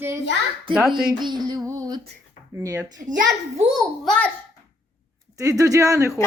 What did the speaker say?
Я? Да, ти? Лут. Нет. Я двух ваш. Ти до Діани ходиш.